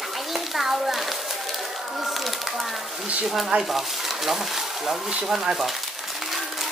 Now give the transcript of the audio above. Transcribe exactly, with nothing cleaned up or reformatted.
哪一包了？你喜欢？你喜欢哪一包？捞嘛，捞你喜欢哪一包？